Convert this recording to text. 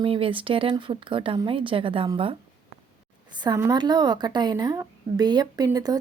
మీ vegetarian food court అమ్మాయి జగదాంబ. సమ్మర్లో ఒకటైన బియ్యం పిండితో.